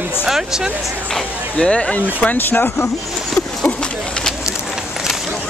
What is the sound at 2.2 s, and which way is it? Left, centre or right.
Speech, left.